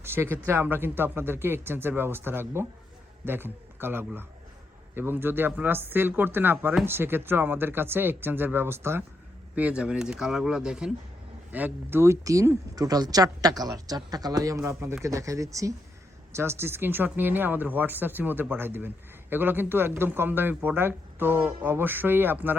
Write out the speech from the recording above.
সেক্ষেত্রে আমরা কিন্তু আপনাদেরকে এক্সচেঞ্জের ব্যবস্থা রাখবো। দেখেন কালারগুলো, এবং যদি আপনারা সেল করতে না পারেন সেক্ষেত্রেও আমাদের কাছে এক্সচেঞ্জের ব্যবস্থা পেয়ে যাবেন। এই যে কালারগুলো দেখেন, 1 2 3, টোটাল চারটা কালার, চারটা কালারই আমরা আপনাদেরকে দেখাই দিচ্ছি। জাস্ট স্ক্রিনশট নিয়ে নিয়ে আমাদের হোয়াটসঅ্যাপ সিমোতে পাঠিয়ে দিবেন। এগুলো কিন্তু একদম কম দামি প্রোডাক্ট, তো অবশ্যই আপনারা।